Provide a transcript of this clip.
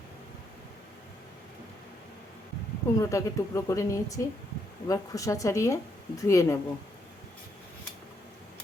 কুমড়োটাকে টুকরো করে নিয়েছি, এবার খোসা ছাড়িয়ে ধুয়ে নেব।